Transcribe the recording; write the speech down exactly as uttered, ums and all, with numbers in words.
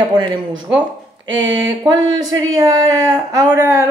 A poner en musgo. Eh, ¿Cuál sería ahora?